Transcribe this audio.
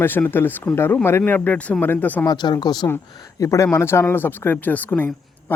తెలుసుకుంటారు. మరిన్ని అప్డేట్స్, మరింత సమాచారం కోసం ఇప్పుడే మన ఛానల్ను సబ్స్క్రైబ్ చేసుకుని.